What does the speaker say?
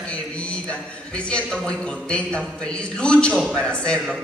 Querida, me siento muy contenta, muy feliz, lucho para hacerlo.